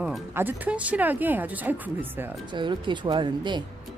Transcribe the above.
아주 튼실하게 아주 잘 크고 있어요. 제가 이렇게 좋아하는데.